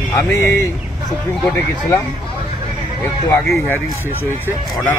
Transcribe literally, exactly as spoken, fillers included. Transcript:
আমি সুপ্রিম কোর্টে গেছিলাম, একটু আগেই হিয়ারিং শেষ হয়েছে, অর্ডার।